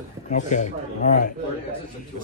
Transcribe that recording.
Okay, all right.